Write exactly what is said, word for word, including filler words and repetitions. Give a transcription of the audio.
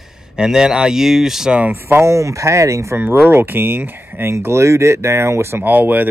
And then I used some foam padding from Rural King and glued it down with some all-weather.